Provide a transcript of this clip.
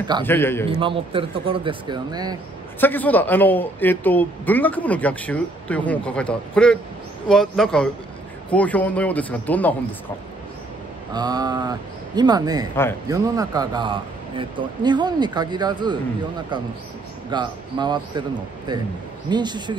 かいやいやいや。見守ってるところですけどね。最近そうだ、文学部の逆襲という本を書かれた、これはなんか好評のようですが、どんな本ですか？今ね、世の中が、日本に限らず、世の中が回ってるのって、民主主義。